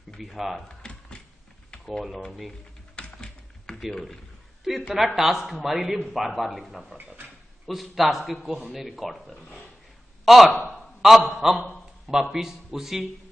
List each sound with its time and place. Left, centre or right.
0.2 s a man's voice: centre
0.7 s a sound: centre
3.0 s typing: centre
4.9 s a man's voice: centre